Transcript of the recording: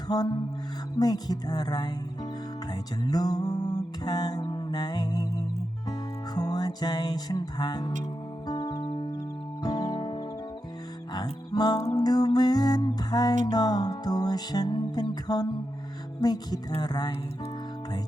คน ไม่คิดอะไร ใครจะรู้ข้างใน หัวใจฉันพัง อาจมองดูเหมือนภายนอกตัวฉันเป็นคน ไม่คิดอะไร ใคร